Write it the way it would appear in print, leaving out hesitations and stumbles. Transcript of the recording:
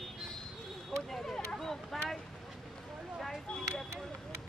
Go there, there. Go, bye. Guys, be careful.